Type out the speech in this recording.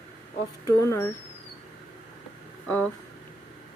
Of toner of.